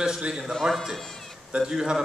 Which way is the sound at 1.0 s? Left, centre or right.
Centre.